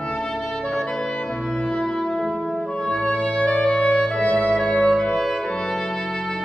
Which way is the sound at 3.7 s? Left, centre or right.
Centre.